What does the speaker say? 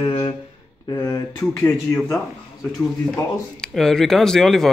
2 kg of that, so 2 of these bottles. Regards the olive oil.